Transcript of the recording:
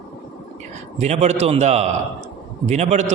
వినబడుతోందా?